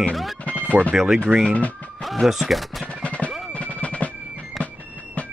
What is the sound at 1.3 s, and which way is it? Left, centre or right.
Speech, right.